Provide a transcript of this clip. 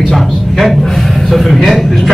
Times, okay? So from here, just.